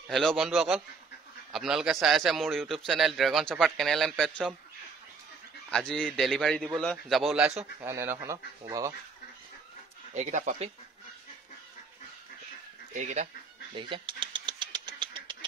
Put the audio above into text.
Hello' বন্ধুসকল, আপোনালোকে চাই আছে মোৰ YouTube channel Dragon Shepherd Kennel and Pet Shop. আজি ডেলিভাৰী দিবলৈ যাব ওলাইছোঁ নেনখনৰ মোৰ ভাগৰ। এইকেইটা পাপি, এইকেইটা দেখিছে।